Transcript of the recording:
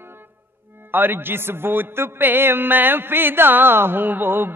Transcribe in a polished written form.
और जिस बूत पे मैं फिदा हूँ वो।